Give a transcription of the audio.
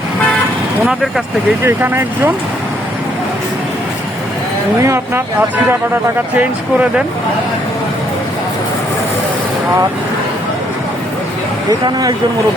ওনাদের কাছ থেকে। এই যে এখানে একজন, উনিও আপনার ছিঁড়া ফাটা টাকা চেঞ্জ করে দেন। আর এখানেও একজন মুরব্বী।